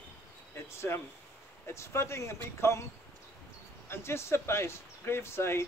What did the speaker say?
It's fitting that we come and just sit by his graveside.